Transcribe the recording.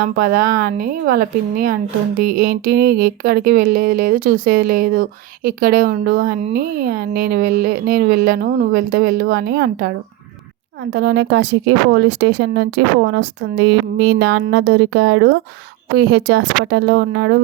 పదా అని వాళ్ళ పిన్ని అంటుంది. ఏంటి ఎక్కడికి వెళ్ళేది లేదు, చూసేది లేదు, ఇక్కడే ఉండు అని, నేను వెళ్ళను, నువ్వు వెళ్తే వెళ్ళు అని అంటాడు. అంతలోనే కాశీకి పోలీస్ స్టేషన్ నుంచి ఫోన్ వస్తుంది. మీ నాన్న దొరికాడు, పిహెచ్ హాస్పిటల్లో ఉన్నాడు.